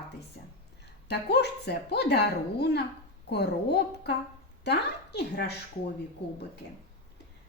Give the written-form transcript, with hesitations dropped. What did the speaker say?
Також це подарунок, коробка та іграшкові кубики.